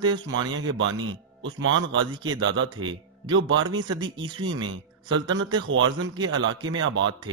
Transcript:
उस्मानिया के बानी उस्मान गाजी के दादा थे, जो 12वीं सदी ईस्वी में सल्तनत ख्वारज़म के इलाके में आबाद थे।